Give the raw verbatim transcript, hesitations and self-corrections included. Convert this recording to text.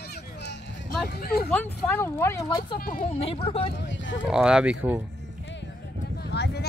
Like, you do one final run, it lights up the whole neighborhood. Oh, that'd be cool.